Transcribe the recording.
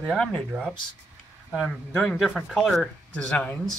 The OmniDrops, I'm doing different color designs.